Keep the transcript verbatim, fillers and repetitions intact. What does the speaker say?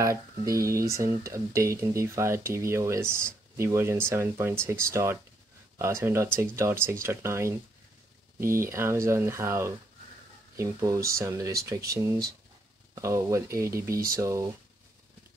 At the recent update in the Fire T V O S, the version seven point six dot, uh, seven point six dot six dot nine, the Amazon have imposed some restrictions uh, with A D B, so